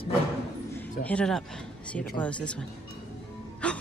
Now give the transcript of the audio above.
Hit it up. See if it glows, this one.